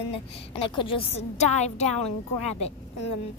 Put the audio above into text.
And I could just dive down and grab it and then